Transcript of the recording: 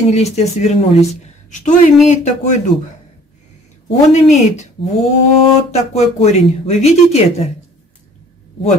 Листья свернулись. Что имеет такой дуб? Он имеет вот такой корень. Вы видите это? Вот.